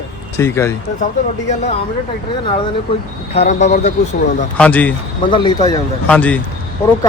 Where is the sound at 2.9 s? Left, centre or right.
Centre.